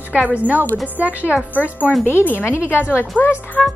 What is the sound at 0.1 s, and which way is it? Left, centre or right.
Speech, right.